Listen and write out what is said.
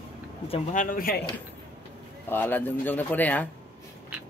Tsambahan na kay. Oh, Alan Jongjong na po ni ha.